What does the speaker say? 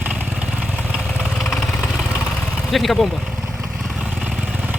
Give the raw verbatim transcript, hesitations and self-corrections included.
Техніка бомба.